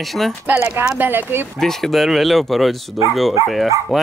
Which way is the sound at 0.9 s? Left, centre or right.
Right.